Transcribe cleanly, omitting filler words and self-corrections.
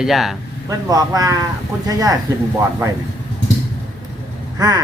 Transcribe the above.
ยา เพิ่นบอกว่าคุณชายาขึ้นบอร์ดไว้นี่